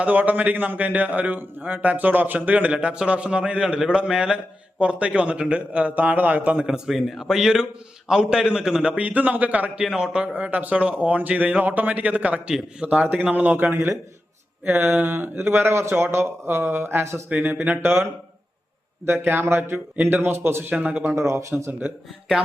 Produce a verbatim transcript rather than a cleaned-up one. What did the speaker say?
അത് ഓട്ടോമാറ്റിക് നമുക്ക് അതിന്റെ ഒരു ടാപ്സോഡ് ഓപ്ഷൻ ഇത് കണ്ടില്ലേ? ടാപ്സോഡ് ഓപ്ഷൻ എന്ന് പറഞ്ഞാൽ ഇത് കണ്ടില്ലേ, ഇവിടെ മേലെ പുറത്തേക്ക് വന്നിട്ടുണ്ട്, ആ, താഴെ താഴത്താൻ നിൽക്കുന്ന സ്ക്രീനിന്. അപ്പൊ ഈ ഒരു ഔട്ടായിട്ട് നിൽക്കുന്നുണ്ട്. അപ്പൊ ഇത് നമുക്ക് കറക്റ്റ് ചെയ്യാൻ ഓട്ടോ ടാപ്സോഡ് ഓൺ ചെയ്ത് കഴിഞ്ഞാൽ ഓട്ടോമാറ്റിക് അത് കറക്റ്റ് ചെയ്യും. ഇപ്പൊ താഴത്തേക്ക് നമ്മൾ നോക്കുകയാണെങ്കിൽ ഇതിൽ വേറെ കുറച്ച് auto access screen, പിന്നെ turn the camera to innermost position എന്നൊക്കെ പറഞ്ഞിട്ട് ഒരു ഓപ്ഷൻസ് ഉണ്ട്. ക്യാമറ.